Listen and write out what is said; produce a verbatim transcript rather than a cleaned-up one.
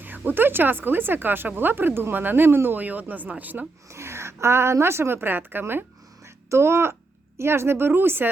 У той час, коли ця каша була придумана не мною однозначно, а нашими предками, то я ж не беруся.